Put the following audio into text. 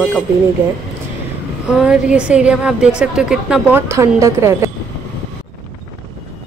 कभी नहीं गए। और इस एरिया में आप देख सकते हो कितना बहुत ठंडक रहता है।